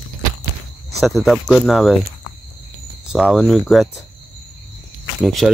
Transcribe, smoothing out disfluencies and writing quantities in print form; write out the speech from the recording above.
Set it up good now, boy. So I won't regret. Make sure.